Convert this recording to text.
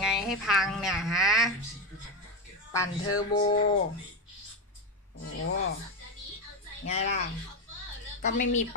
ไงให้พังเนี่ยฮะ ปั่นเทอร์โบ โอ้ ไงล่ะ ก็ไม่มี